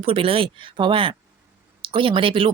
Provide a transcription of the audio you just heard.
พูดไปเลย เพราะว่า ก็ยังไม่ได้ไปรูป